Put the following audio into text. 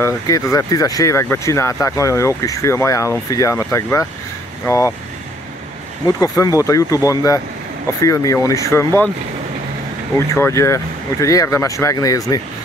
2010-es években csinálták, nagyon jó kis film, ajánlom figyelmetekbe. A múltkor fönn volt a YouTube-on, de a Filmión is fönn van, úgyhogy érdemes megnézni.